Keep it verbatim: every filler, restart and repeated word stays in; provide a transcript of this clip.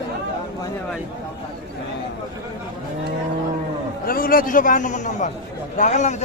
রবিগুলো দুশো বাহান্ন নম্বর নাম্বার রাখালাম।